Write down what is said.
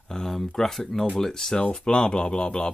Graphic novel itself, blah, blah, blah, blah,